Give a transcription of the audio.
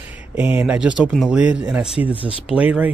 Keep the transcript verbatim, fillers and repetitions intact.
And I just opened the lid and I see the display right